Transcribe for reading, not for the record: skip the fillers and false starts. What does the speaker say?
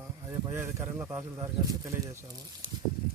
పై అధికారైన తహసీల్దార్ గారికి తెలియజేశాము.